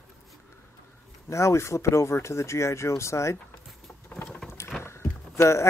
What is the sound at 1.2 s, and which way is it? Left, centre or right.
Speech, left.